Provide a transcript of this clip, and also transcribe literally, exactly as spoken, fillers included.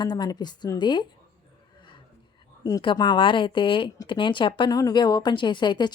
ఆనందం అనిపిస్తుంది. ఇంకా మా వారైతే ఇంక నేను చెప్పను, నువ్వే ఓపెన్ చేసి అయితే.